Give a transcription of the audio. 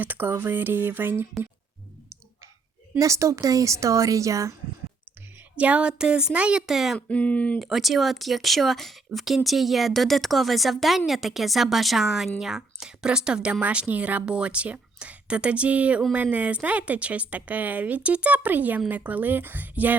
Початковий рівень. Наступна історія. Я от, знаєте, оці от, якщо в кінці є додаткове завдання, таке за бажання, просто в домашній роботі, то тоді у мене, знаєте, щось таке відчуття приємне, коли я